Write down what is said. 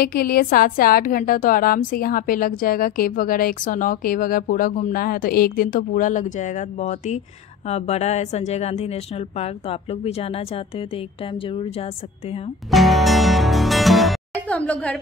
के लिए 7 से 8 घंटा तो आराम से यहाँ पे लग जाएगा। केव वगैरह 109 केव अगर पूरा घूमना है तो एक दिन तो पूरा लग जाएगा। बहुत ही बड़ा है संजय गांधी नेशनल पार्क, तो आप लोग भी जाना चाहते हो तो एक टाइम ज़रूर जा सकते हैं। तो हम लोग घर।